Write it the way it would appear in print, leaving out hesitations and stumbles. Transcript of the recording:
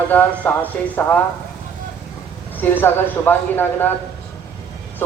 606 Kshirsagar Shubhangi Nagnath.